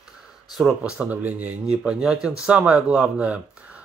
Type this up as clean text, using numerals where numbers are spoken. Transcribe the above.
Срок восстановления непонятен. Самое главное,